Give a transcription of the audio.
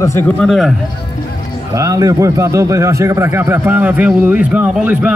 Segunda. Valeu, boi pra dupla, já chega pra cá, prepara, vem o Luiz Bom, Luiz Bom.